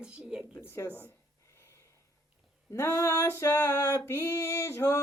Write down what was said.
Сейчас. Наша піч.